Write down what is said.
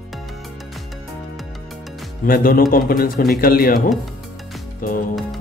मैं दोनों कंपोनेंट्स को निकाल लिया हूँ। तो।